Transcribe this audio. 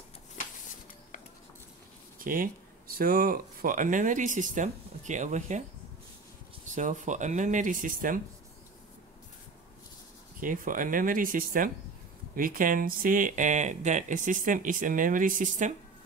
Okay, so for a memory system, okay, over here. So for a memory system, okay, for a memory system, we can say that a system is a memory system.